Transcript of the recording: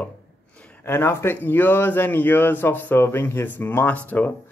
And after years and years of serving his master,